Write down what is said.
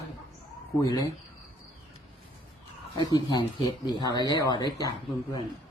คุยเลย ให้พริกแห้งเผ็ดดีค่ะไว้ยายอ่อได้จ้าเพื่อนๆ